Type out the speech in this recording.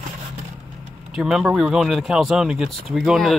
Do you remember we were going to the calzone to get? We go into the